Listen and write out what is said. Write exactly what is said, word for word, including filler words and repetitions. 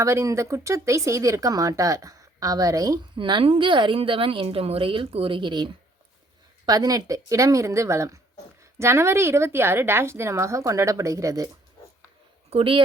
அவர் இந்த குற்றத்தை செய்திருக்க மாட்டார். அவரை நன்கு அறிந்தவன் என்ற முறையில் கூறுகிறேன். பதினெட்டு. இடமிருந்து வலம். ஜனவரி இருபத்தி ஆறு டேஷ் தினமாக கொண்டாடப்படுகிறது. குடிய.